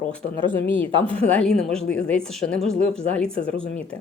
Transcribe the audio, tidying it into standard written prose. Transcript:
Просто не розуміє, там взагалі неможливо, здається, що неможливо взагалі це зрозуміти.